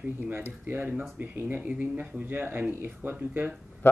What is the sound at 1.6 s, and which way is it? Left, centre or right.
Speech, right.